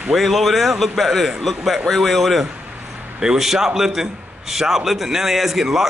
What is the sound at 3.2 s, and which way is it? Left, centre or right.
A man's voice, centre.